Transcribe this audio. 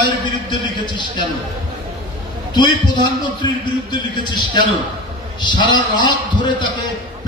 বিরুদ্ধে লিখেছিস কেন? তুই প্রধানমন্ত্রীর বিরুদ্ধে লিখেছিস কেন? সারা রাত ধরে তাকে।